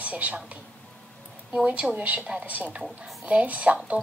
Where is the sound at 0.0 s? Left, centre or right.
Right.